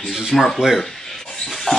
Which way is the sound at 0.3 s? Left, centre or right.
Centre.